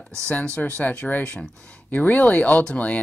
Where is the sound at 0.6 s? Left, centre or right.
Left.